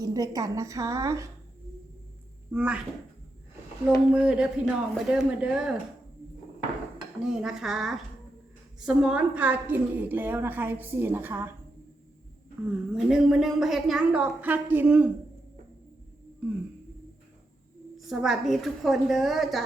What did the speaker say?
กินด้วยกันนะคะ มา ลงมือเด้อพี่น้องมาเด้อมาเด้อ นี่นะคะ สมอนพากินอีกแล้วนะคะ FC นะคะ มือหนึ่งมือหนึ่งมาเฮ็ดหยังดอกพากิน สวัสดีทุกคนเด้อจ้ะ